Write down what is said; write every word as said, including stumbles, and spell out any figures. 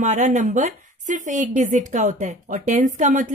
हमारा नंबर सिर्फ एक डिजिट का होता है और टेंस का मतलब।